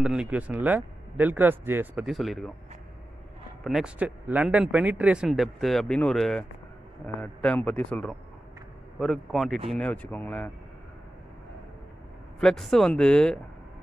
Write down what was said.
ஈக்குவேஷனில் del cross JS பற்றி சொல்லியிருக்கிறோம். இப்போ next London penetration depth அப்படின்னு ஒரு டேர்ம் பற்றி சொல்கிறோம். ஒரு குவான்டிட்டின்னு வச்சுக்கோங்களேன். ஃப்ளெக்ஸு வந்து